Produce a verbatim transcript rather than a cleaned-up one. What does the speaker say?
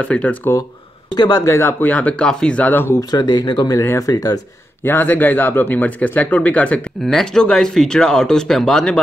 Filters को। उसके बाद गाइज आपको यहाँ पे काफ़ी ज़्यादा खूबसूरत देखने को मिल रहे हैं फिल्टर्स। यहाँ से गाइज आप लोग अपनी मर्जी के सेलेक्ट आउट भी कर सकते हैं। नेक्स्ट जो गाइज फीचर है ऑटो, उस पर हम बाद में।